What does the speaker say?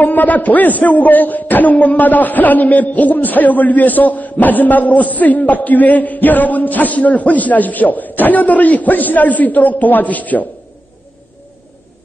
곳마다 교회 세우고 가는 곳마다 하나님의 복음 사역을 위해서 마지막으로 쓰임받기 위해 여러분 자신을 헌신하십시오. 자녀들이 헌신할 수 있도록 도와주십시오.